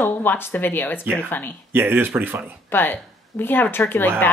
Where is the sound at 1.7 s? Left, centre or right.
Right.